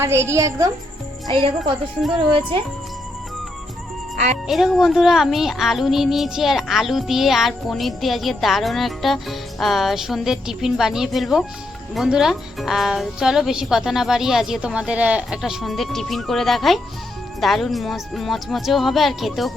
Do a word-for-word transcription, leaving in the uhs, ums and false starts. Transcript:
Ready একদম। আর এই দেখো কত সুন্দর হয়েছে। আর এই দেখো বন্ধুরা, আমি আলু নিয়ে নিয়েছি, আর আলু দিয়ে আর পনির দিয়ে আজকে দারুণ একটা সন্ধ্যের টিফিন বানিয়ে ফেলবো বন্ধুরা। চলো বেশি কথা না বাড়িয়ে আজকে তোমাদের একটা সন্ধ্যের টিফিন করে দেখাই। দারুণ মচমচেও হবে আর খেতেও।